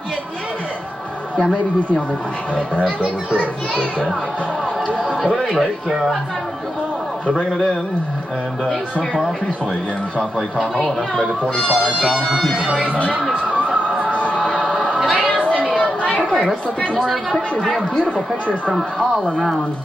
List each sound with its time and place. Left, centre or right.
5.2 s speech: centre
11.6 s speech: right
12.0 s speech: right
12.4 s speech: centre
12.8 s speech: left
15.0 s a sound: centre
15.6 s chatter: left
17.0 s speech: centre